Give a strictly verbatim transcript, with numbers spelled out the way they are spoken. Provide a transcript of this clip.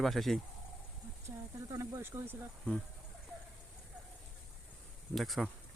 বাসা সেই। আচ্ছা, তাহলে তো অনেক বয়স্ক হয়েছিল। দেখছো।